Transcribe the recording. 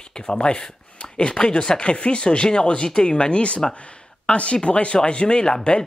Enfin bref, esprit de sacrifice, générosité, humanisme, ainsi pourrait se résumer la belle